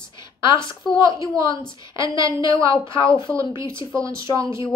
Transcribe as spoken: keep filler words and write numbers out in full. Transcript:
Ask for what you want and then know how powerful and beautiful and strong you